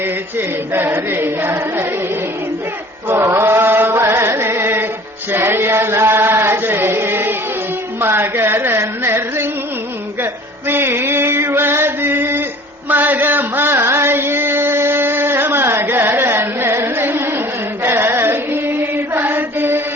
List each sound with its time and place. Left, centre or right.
0.0 s chant: right
3.2 s chant: right
7.9 s carnatic music: right
10.7 s chant: right